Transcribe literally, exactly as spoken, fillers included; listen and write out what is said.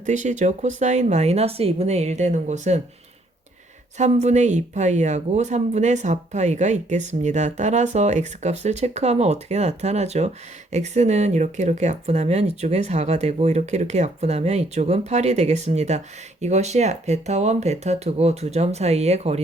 뜻이죠. 코사인 마이너스 이분의 일 되는 곳은 삼분의 이 파이하고 삼분의 사 파이가 있겠습니다. 따라서 x값을 체크하면 어떻게 나타나죠? x는 이렇게 이렇게 약분하면 이쪽엔 사가 되고 이렇게 이렇게 약분하면 이쪽은 팔이 되겠습니다. 이것이 베타 일, 베타 이고 두 점 사이의 거리.